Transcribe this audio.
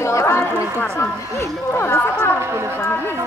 Niin, tuo oli se karvakilpailu. Niin.